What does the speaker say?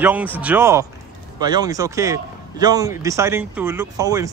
Yong's jaw. But Yong is okay. Yong deciding to look forward.